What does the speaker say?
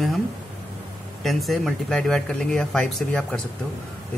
हम 10 से multiply divide कर लेंगे या 5 से भी आप कर सकते हो। तो।